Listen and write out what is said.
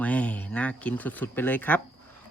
แม่น่ากินสุดๆไปเลยครับ